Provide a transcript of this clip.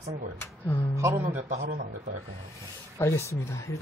쓴 거예요. 하루는 됐다, 하루는 안 됐다, 약간 이렇게. 알겠습니다.